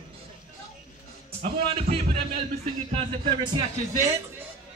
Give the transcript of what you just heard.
I want the people that help me sing it because it's very catchy, is it?